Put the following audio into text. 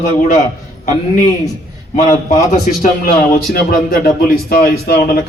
కూడా అన్ని మన పాత సిస్టంలో వచ్చినప్పుడు అంతా డబ్బులు ఇస్తా ఇస్తా ఉండాలి.